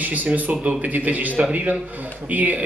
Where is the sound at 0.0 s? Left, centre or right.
Right.